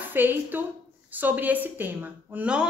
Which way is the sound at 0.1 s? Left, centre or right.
Right.